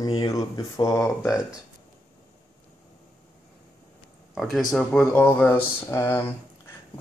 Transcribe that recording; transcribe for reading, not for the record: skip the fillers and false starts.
Meal before bed. Okay, so put all those.